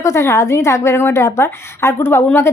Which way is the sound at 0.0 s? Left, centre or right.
Left.